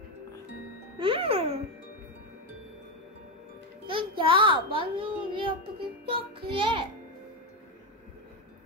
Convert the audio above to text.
Sedap. Baru dia punya coklat.